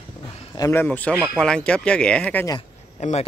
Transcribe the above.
Em lên một số mặt hoa lan chớp giá rẻ ha cả nhà. Em mời.